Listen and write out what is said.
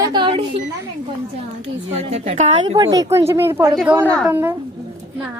కాదు పొట్టి, కొంచెం ఇది పొడుగ్గా ఉన్నట్టుంది.